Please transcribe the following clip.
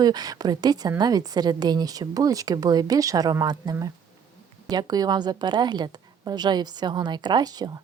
Пройтися навіть всередині, щоб булочки були більш ароматними. Дякую вам за перегляд. Бажаю всього найкращого.